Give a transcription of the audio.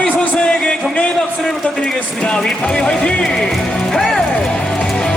선수에게 격려의 박수를 부탁드리겠습니다. 위파위 화이팅!